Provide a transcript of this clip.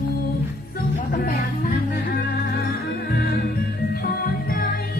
เราต้องแบกข้างล่างเลยนะ